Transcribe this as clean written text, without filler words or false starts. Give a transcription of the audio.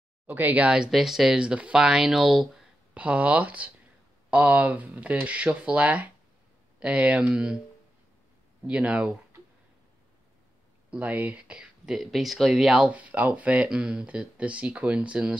Okay guys, this is the final part of the Shuffler. You know, like basically the outfit and the sequence and the